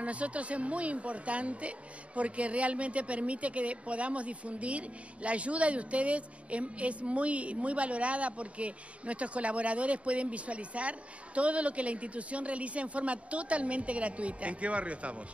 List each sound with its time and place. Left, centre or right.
0.0 s speech: right